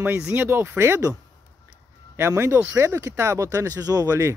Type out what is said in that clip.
Mãezinha do Alfredo? É a mãe do Alfredo que tá botando esses ovos ali.